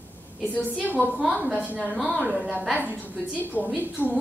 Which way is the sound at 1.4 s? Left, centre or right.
Left.